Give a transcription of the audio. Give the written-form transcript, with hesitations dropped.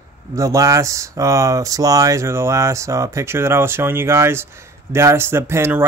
The last slides or the last picture that I was showing you guys, that's the pin.